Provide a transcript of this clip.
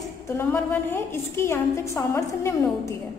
तो नंबर 1 है, इसकी यांत्रिक सामर्थ्य निम्न होती है।